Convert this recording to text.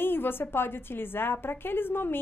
Você pode utilizar para aqueles momentos.